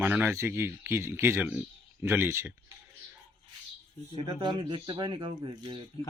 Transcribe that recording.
মানানো আছে কি কি কে জ্বালিয়েছে? সেটা তো আমি দেখতে পাইনি কাউকে যে কি।